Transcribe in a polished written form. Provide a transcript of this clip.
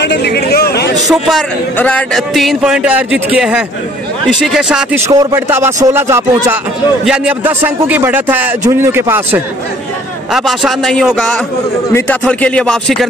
Super red 3 point अर्जित किए हैं। इसी के साथ स्कोर बढ़ता हुआ 16 जा पहुंचा, यानी अब 10 अंकों की बढ़त है झुंझुनू के पास। अब आसान नहीं होगा मिताथल के लिए वापसी करना।